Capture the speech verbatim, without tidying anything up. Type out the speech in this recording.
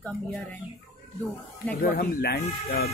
Come here and do अगर हम networking. Land.